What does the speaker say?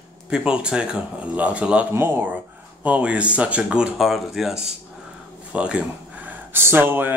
People take a lot more. Oh, he is such a good-hearted, yes. Fuck him. So.